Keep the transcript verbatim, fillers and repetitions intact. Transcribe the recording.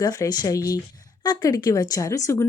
Fresh అయ్యి అక్కడికి వచ్చారు సుగుణ.